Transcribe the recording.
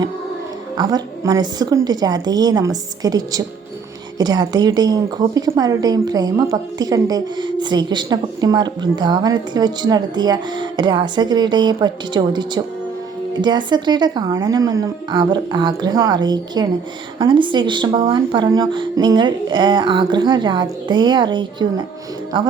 അവർ മനസ്സുകൊണ്ട് രാധയെ നമസ്കരിച്ചു. രാധയുടെയും ഗോപികമാരുടെയും പ്രേമഭക്തി കണ്ട് ശ്രീകൃഷ്ണ ഭക്തിമാർ വൃന്ദാവനത്തിൽ വെച്ചു നടത്തിയ രാസക്രീഡയെ പറ്റി ചോദിച്ചു. രാസക്രീഡ കാണണമെന്നും അവർ ആഗ്രഹം അറിയിക്കുകയാണ്. അങ്ങനെ ശ്രീകൃഷ്ണ ഭഗവാൻ പറഞ്ഞു, നിങ്ങൾ ആഗ്രഹം രാധയെ അറിയിക്കൂന്ന്. അവർ